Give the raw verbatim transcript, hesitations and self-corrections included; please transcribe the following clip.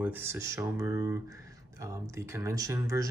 With Sesshomaru, um, the convention version.